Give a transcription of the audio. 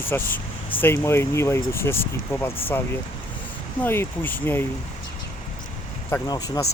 Z tej mojej miłej wycieczki po Warszawie. No i później tak na 18.